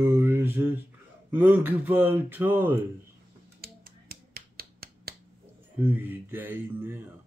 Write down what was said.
Is this Monkey Toys? Who's your daddy now?